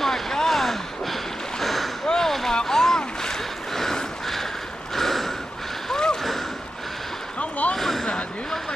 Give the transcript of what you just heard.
My God. Bro, my arm. Woo. How long was that, dude? I was like